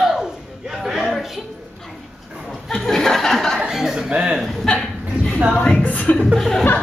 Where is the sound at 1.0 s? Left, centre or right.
Centre.